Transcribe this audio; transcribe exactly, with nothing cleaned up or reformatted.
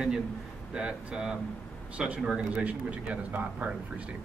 Opinion that um, such an organization, which again is not part of the Free State.